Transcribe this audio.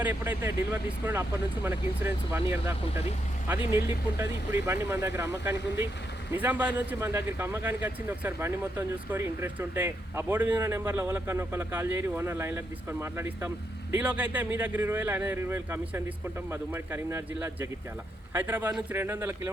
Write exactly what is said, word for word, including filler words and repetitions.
ఎప్పుడైతే డెలివరీ తీసుకున్నాడో అప్పటి నుంచి మనకి insurance one year దాకా ఉంటుంది. అది నిల్లిప్పు ఉంటుంది. ఇప్పుడు ఈ బండి మన దగ్గర అమ్మకానికి ఉంది. నిజామాబాద్ నుంచి మన దగ్గరికి అమ్మకానికి వచ్చింది. ఒకసారి బండి మొత్తం చూసుకొని ఇంట్రెస్ట్ ఉంటే ఆ బోర్డు మీద ఉన్న నెంబర్లో ఓలకన్నా ఒకళ్ళ కాల్ చేయరి, ఓనర్ లైన్లోకి తీసుకొని మాట్లాడిస్తాం. డీలోకి అయితే మీ దగ్గర ఇరవై వేలు, ఆయన దగ్గర ఇరవై వేలు కమిషన్ తీసుకుంటాం. మాది ఉమ్మడి కరీంనగర్ జిల్లా, జగిత్యాల. హైదరాబాద్ నుంచి రెండు వందల కిలో.